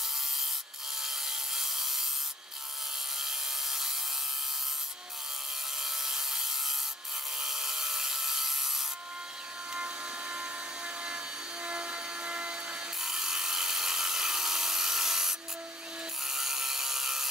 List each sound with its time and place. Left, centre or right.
1.0 s sawing: centre
3.2 s wood: centre
5.8 s wood: centre
9.8 s a sound: right
11.6 s helicopter: right
13.0 s tools: centre
16.3 s a sound: centre